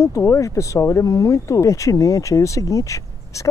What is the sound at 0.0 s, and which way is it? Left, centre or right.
Speech, left.